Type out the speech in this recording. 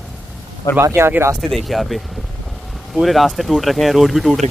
और बाकी यहाँ के रास्ते देखिए, यहाँ पे पूरे रास्ते टूट रखे हैं, रोड भी टूट रखी।